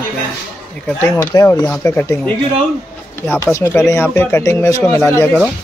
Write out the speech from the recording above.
ये कटिंग होता है और यहाँ पे कटिंग होता है। ये आपस में पहले यहाँ पे कटिंग में इसको मिला लिया करो।